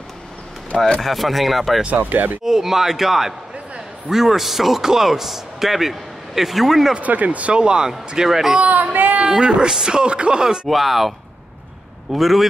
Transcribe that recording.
All right, have fun hanging out by yourself, Gabby. Oh my God. What is this? We were so close. Gabby, if you wouldn't have taken so long to get ready. Oh man. We were so close. Wow. Literally.